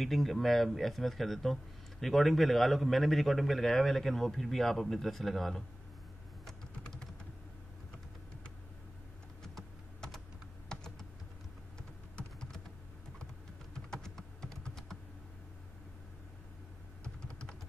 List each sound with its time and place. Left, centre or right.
0.0 s speech: centre
6.4 s typing: centre
9.4 s typing: centre
10.7 s computer keyboard: centre
13.7 s typing: centre
17.0 s typing: left